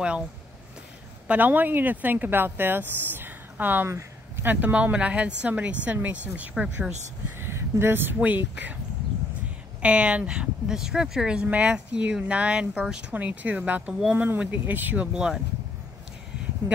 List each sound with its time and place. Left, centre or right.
1.2 s a woman's voice: centre
6.5 s a woman's voice: centre
7.3 s speech: right
9.8 s a woman's voice: centre
15.1 s a woman's voice: centre
16.6 s speech: right